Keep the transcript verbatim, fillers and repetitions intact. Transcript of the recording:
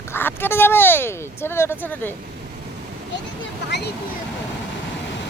হাত কেটে যাবে, ছেড়ে দে ওটা, ছেড়ে দে। এটা দিয়ে বালি তুলবো।